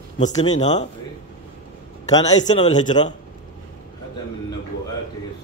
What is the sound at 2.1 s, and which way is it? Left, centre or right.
A man's voice, centre.